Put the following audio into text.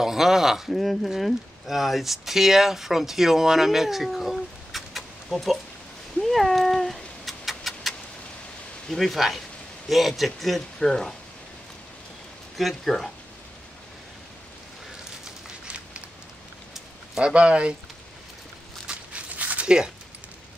Huh? Mm-hmm. It's Tia from Tijuana, Mexico. Popo. Yeah. Give me five. Yeah, it's a good girl. Good girl. Bye-bye. Tia.